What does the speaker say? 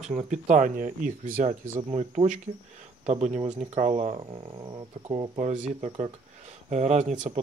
Питание их взять из одной точки, дабы не возникало такого паразита, как разница.